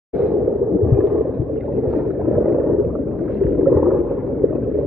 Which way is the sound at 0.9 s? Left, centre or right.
Centre.